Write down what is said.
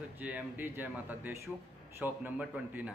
JMD जय माता देशु, शॉप नंबर 29।